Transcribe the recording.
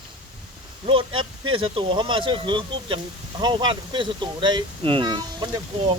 โหลดแอปเพลย์สโตร์เข้ามาซื้อเครื่องปุ๊บ จั่งเฮาผ่านเพลย์สโตร์ได้ มันยังกอง